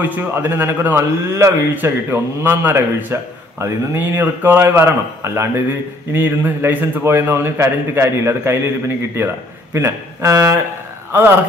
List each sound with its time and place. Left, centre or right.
0.0 s a man's voice: right
10.3 s speech: right
11.1 s speech: right